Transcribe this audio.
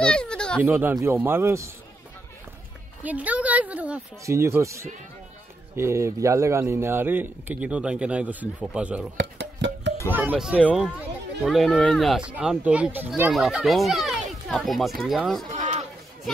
Γινόταν δύο ομάδες. Γιατί δεν βγάζεις φωτογραφία; Συνήθως διαλέγαν οι νεαροί και γινόταν και ένα είδος νυφοπάζαρο. Το μεσαίο το λένε ο Ενιάς. Αν το ρίξεις μόνο αυτό από μακριά.